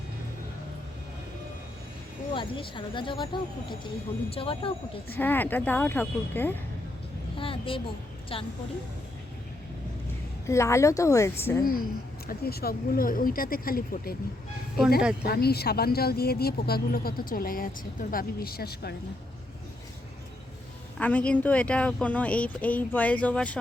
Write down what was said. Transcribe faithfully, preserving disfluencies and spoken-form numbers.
ও আজকে সারদা জবাটাও ফুটেছে, এই হলুদ জবাটাও ফুটেছে। হ্যাঁ, এটা দাও ঠাকুরকে। হ্যাঁ দেবো, চান করি। লালও তো হয়েছে। হুম, আজকে সবগুলো ওইটাতে খালি ফোটেনি। কোনটাতে? আমি সাবান জল দিয়ে দিয়ে পোকাগুলো কত চলে গেছে, তোর বাবি বিশ্বাস করে না। আমি কিন্তু এটা কোনো এই এই ভয়েস ওভার।